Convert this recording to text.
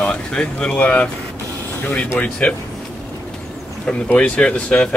Actually, a little Goldie boy tip from the boys here at the Surf.